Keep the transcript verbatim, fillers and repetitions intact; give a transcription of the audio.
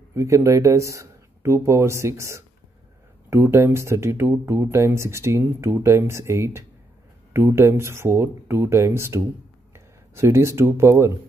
We can write as two power six, two times thirty-two, two times sixteen, two times eight, two times four, two times two. So it is two power.